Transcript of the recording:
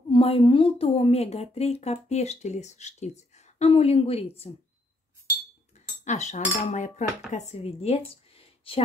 Mai mult omega-3 ca peștele, să știți. Am o linguriță. Așa, dau mai aproape ca să vedeți. Și